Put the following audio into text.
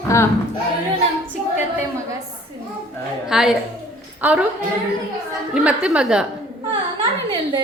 ಹಾಂ. ನಮ್ಮ ಚಿಕ್ಕತ್ತೆ ಮಗ. ಹಾಯ್. ಅವರು ನಿಮ್ಮ ಅತ್ತೆ ಮಗ. ನಾನೇನು ಹೇಳ್ದೆ?